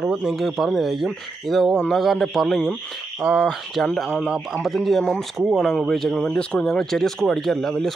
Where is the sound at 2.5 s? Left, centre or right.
Centre.